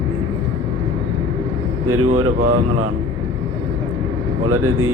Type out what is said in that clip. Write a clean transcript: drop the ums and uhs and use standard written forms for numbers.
തെരുവോര ഭാഗങ്ങളാണ്. വളരെയധികം.